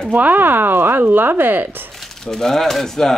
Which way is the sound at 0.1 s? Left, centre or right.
Right.